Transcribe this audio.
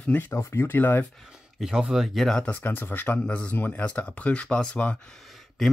Nicht auf Beauty Life. Ich hoffe, jeder hat das Ganze verstanden, dass es nur ein 1. April-Spaß war.